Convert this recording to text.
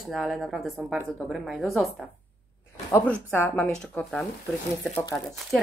Ale naprawdę są bardzo dobre. Milo, zostaw. Oprócz psa mam jeszcze kota, który się nie chce pokazać.